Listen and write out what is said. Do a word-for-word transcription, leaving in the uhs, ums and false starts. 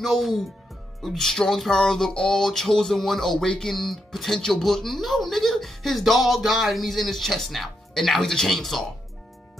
No strong power of the all chosen one awakened potential bull. No, nigga. His dog died and he's in his chest now. And now he's a chainsaw.